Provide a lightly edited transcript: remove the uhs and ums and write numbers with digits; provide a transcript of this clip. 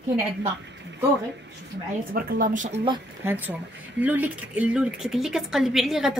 كاين عندنا ال doré، شوفوا معايا تبارك الله ما شاء الله. ها نتوما اللون اللي قلت لك اللي كتقلبي عليه.